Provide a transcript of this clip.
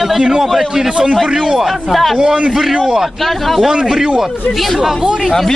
К нему обратились, он врет, он врет, он врет. Він говорить.